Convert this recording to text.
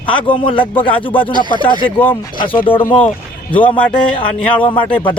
આ ગોમો લગભગ આજુબાજુના 50 ગોમ અશ્વદોડમાં જોવા માટે, આ નિહાળવા માટે.